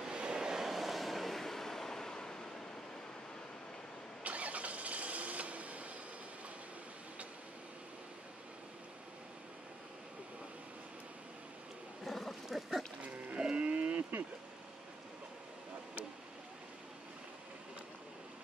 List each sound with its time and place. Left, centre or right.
0.0 s vehicle: right
0.7 s vehicle: centre
4.2 s vehicle: right
12.0 s a sound: centre
13.4 s livestock: right